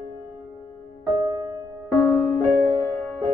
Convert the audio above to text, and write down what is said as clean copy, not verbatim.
(no speech)